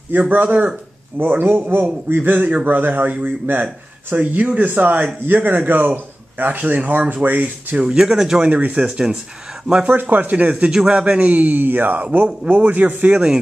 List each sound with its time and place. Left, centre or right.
0.1 s a man's voice: right
8.0 s speech: centre
8.4 s a man's voice: right
8.8 s speech: centre
9.8 s a man's voice: right
13.1 s speech: centre